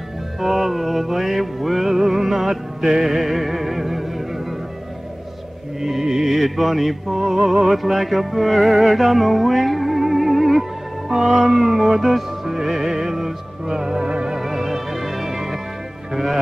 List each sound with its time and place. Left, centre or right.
0.4 s music: centre
5.8 s music: centre
6.3 s mantra: centre
7.2 s music: centre
14.0 s music: right
14.4 s music: centre